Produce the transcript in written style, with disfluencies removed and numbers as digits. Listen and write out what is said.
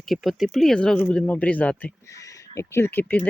Потепліє, зразу будемо обрізати. Як тільки піде.